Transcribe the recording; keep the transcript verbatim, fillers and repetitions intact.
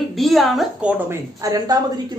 B ആണ് codomain. ആ രണ്ടാമതിരിക്കുന്ന.